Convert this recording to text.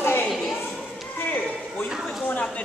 Here, well, you quit going out there.